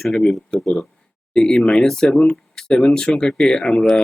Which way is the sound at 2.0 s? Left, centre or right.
Left.